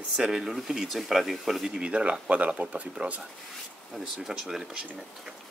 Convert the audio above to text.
Serve l'utilizzo in pratica è quello di dividere l'acqua dalla polpa fibrosa. Adesso vi faccio vedere il procedimento.